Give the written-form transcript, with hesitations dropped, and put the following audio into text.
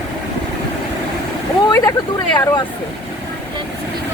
ওই দেখো দূরে আরো আছে।